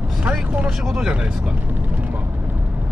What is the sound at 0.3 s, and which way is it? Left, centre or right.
Speech, centre.